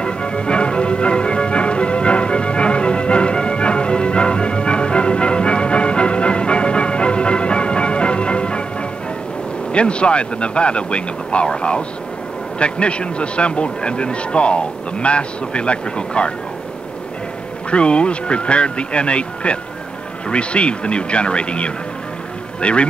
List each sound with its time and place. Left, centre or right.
0.0 s music: left
9.7 s a man's voice: left
17.6 s a man's voice: left